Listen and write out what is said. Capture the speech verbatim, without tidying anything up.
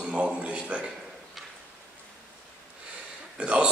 Morgenlicht weg. Mit